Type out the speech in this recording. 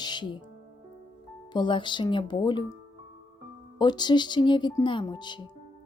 Полегшення болю, очищення від немочі.